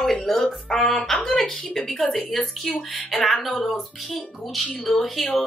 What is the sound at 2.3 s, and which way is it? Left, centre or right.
Speech, centre.